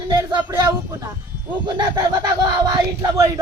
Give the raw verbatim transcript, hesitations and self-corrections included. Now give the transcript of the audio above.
నేను అప్పుడే ఊకున్నా. ఊకున్న తర్వాత అగో ఆ ఇంట్లో పోయిండు.